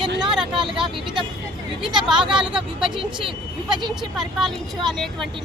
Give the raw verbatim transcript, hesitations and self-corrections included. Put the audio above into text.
ఎన్నో రకాలుగా వివిధ వివిధ భాగాలుగా విభజించి విభజించి పరిపాలించు అనేటువంటి.